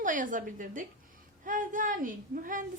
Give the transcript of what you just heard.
Da yazabilirdik. Hâzâni. Mühendis.